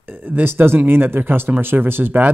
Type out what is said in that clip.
This doesn't mean that their customer service is bad.